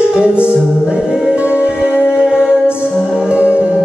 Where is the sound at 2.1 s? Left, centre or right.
Centre.